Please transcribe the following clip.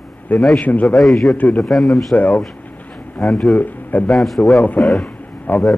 The nations of Asia to defend themselves and to advance the welfare of their